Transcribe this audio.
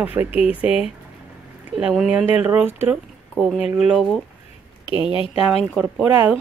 Fue que hice la unión del rostro con el globo que ya estaba incorporado.